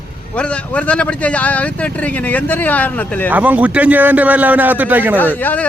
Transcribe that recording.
ഒരു തന്നെ പിടിച്ച് അകത്തിട്ടിരിക്കുന്നു. എന്തൊരു കാരണത്തില്? അവൻ കുറ്റം ചെയ്തതിന്റെ പേരിൽ അവനകത്തിട്ടേക്കണത്. ഏത്?